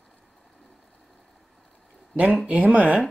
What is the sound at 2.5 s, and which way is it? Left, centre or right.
Speech, right.